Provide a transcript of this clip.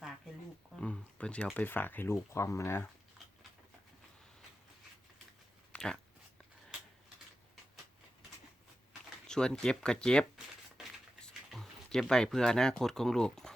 ฝากให้ลูกก่อน เพิ่นสิเอาไปฝากให้ลูกความนะ กะ ส่วนเก็บก็เก็บ เก็บไว้เพื่ออนาคตของลูก